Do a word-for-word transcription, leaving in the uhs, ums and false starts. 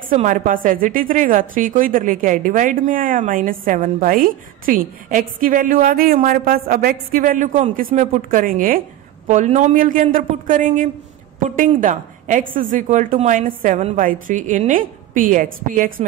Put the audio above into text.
हमारे पास as it is रहेगा, three को इधर लेके आए, डिवाइड में आया, minus seven by three. X की वैल्यू आ गई हमारे पास। अब एक्स की वैल्यू को हम किस में पुट करेंगे? पॉलिनोमियल के अंदर पुट करेंगे। Putting the x is equal to minus seven by three in P x, P x में।